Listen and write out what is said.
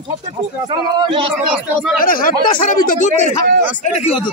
আরে হাতটা সারাবি তো দূর, এটা কি হতো?